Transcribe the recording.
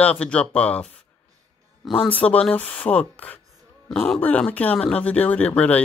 Have to drop off. Man, stubborn you fuck. No, brother, I can't make no video with you, brother.